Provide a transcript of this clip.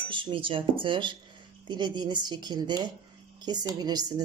Yapışmayacaktır. Dilediğiniz şekilde kesebilirsiniz.